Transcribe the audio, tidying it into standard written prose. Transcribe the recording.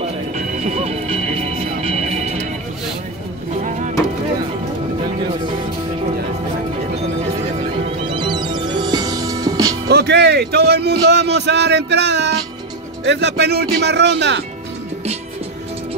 Ok, todo el mundo vamos a dar entrada. Es la penúltima ronda.